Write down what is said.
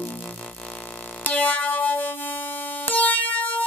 (no speech)